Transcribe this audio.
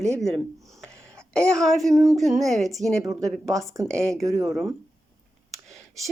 Söyleyebilirim. E harfi mümkün mü? Evet, yine burada bir baskın E görüyorum.